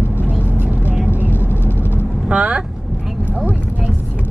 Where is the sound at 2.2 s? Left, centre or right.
Right.